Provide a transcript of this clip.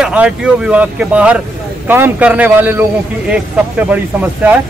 RTO विभाग के बाहर काम करने वाले लोगों की एक सबसे बड़ी समस्या है।